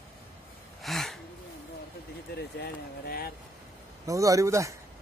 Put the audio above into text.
ल हरि उता।